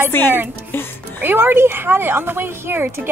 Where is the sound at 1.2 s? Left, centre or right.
Right.